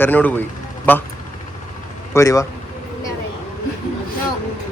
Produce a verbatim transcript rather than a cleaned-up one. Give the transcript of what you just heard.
കൂട്ടുകാരനോട് പോയി. ബാ, പോരി, വാ.